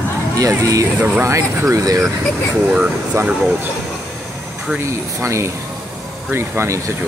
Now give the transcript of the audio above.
Yeah, the ride crew there for Thunderbolts, pretty funny situation.